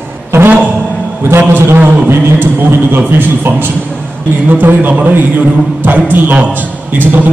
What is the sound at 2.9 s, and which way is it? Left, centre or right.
Speech, right.